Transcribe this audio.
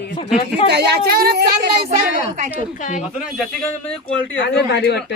याच्यावरच चाललंय सगळं. असं नाही, ज्याची काय म्हणजे क्वालिटी. भारी वाटतं.